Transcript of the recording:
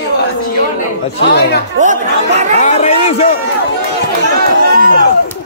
Está chido. ¡Ah, reinicio!